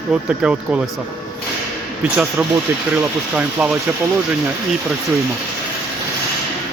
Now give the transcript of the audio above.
От таке от колесо. Під час роботи крила пускаємо в плаваюче положення і працюємо.